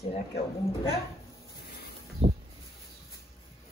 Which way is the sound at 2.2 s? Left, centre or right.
Centre.